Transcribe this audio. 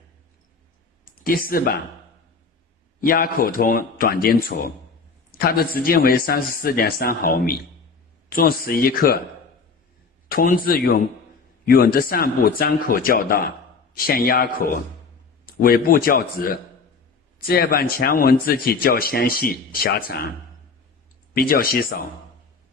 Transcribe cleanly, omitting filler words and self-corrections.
第四版鸭口通短钉杵，它的直径为34.3毫米，重11克，通字俑的上部张口较大，像鸭口，尾部较直。这一版钱文字体较纤细狭长，比较稀少。